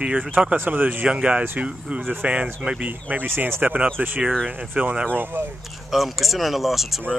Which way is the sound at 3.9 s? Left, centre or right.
Right.